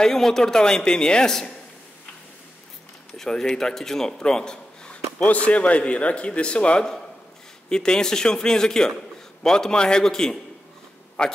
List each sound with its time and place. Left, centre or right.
0.0 s a man's voice: centre
3.2 s a man's voice: centre
5.2 s a man's voice: left